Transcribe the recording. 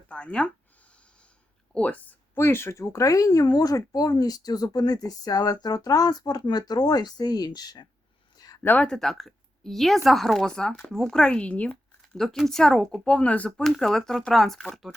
Питання. Ось, пишуть, в Україні можуть повністю зупинитися електротранспорт, метро і все інше. Давайте так. Є загроза в Україні до кінця року повної зупинки електротранспорту.